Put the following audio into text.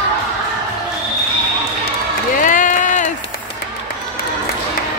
Yes.